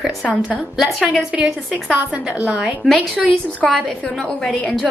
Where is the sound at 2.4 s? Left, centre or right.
Right.